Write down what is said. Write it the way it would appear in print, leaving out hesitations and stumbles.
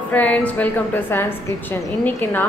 Friends, welcome to Sans Kitchen. இன்றைக்கி நான்